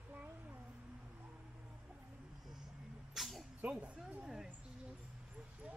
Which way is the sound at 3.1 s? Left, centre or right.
Centre.